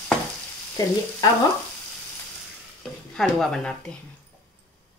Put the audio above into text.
चलिए अब हम हलवा बनाते हैं।